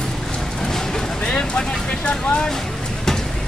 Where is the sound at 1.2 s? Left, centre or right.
Left.